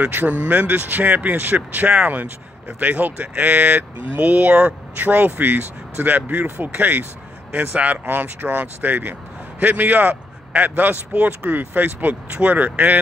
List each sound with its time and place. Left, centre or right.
0.1 s a man's voice: right
4.9 s a man's voice: right